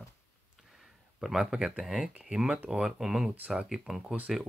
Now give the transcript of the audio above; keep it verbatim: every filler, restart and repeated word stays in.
परमात्मा कहते हैं कि हिम्मत और उमंग उत्साह के पंखों से।